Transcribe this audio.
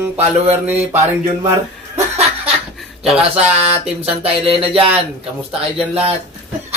Follower ni Paring John Mar. Tsaka sa Team Santa Elena dyan. Kamusta kayo dyan lahat?